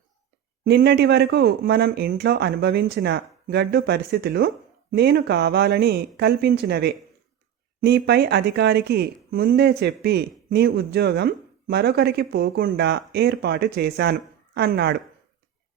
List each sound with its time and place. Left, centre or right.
0.6 s speech: right